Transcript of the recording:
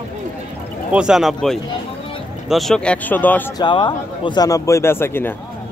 95। দর্শক 110 চাওয়া, 95 বেচা কিনা।